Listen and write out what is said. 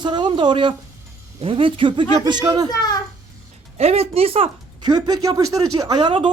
Saralım da oraya. Evet, köpük yapışkanı. Nisa. Evet Nisa, köpük yapıştırıcı ayağına doğru.